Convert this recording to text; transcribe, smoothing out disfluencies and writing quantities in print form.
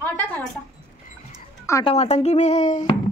आटा कहाँ है, आटा? आटा वहाँ टंकी में है।